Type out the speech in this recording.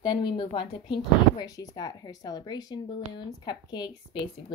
Then we move on to Pinky, where she's got her celebration balloons, cupcakes, basically.